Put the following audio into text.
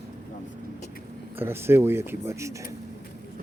Красиво, як і бачите.